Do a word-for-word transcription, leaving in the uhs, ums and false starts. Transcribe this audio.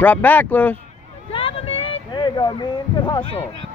Drop back, Lewis. There you go, Mean. Good hustle.